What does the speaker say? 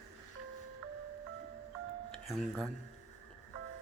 현관.